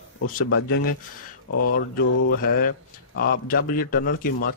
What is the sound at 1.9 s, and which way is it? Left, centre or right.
Speech, left.